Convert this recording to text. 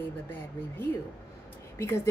A bad review because